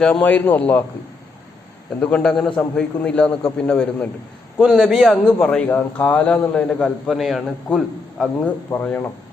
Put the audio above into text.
പറ്റാമായിരുന്നു അള്ളാഹ്ക്ക്, എന്തുകൊണ്ട് അങ്ങനെ സംഭവിക്കുന്നില്ല എന്നൊക്കെ പിന്നെ വരുന്നുണ്ട്. കുൽ നബി അങ്ങ് പറയുക, കാല എന്നുള്ളതിന്റെ കൽപ്പനയാണ് കുൽ, അങ്ങ് പറയണം.